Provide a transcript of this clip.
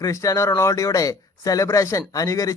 Cristiano റൊണാൾഡോയുടെ celebration അനുകരിച്ചു.